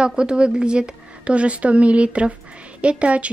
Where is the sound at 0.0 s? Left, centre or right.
Right.